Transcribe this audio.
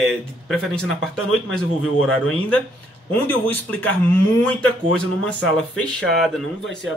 De preferência na parte da noite, mas eu vou ver o horário ainda, onde eu vou explicar muita coisa numa sala fechada, não vai ser